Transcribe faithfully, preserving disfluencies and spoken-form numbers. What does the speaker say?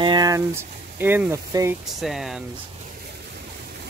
And in the fake sand.